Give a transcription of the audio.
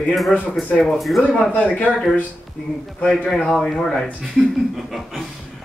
Universal could say, well, if you really want to play the characters, you can play it during the Halloween Horror Nights.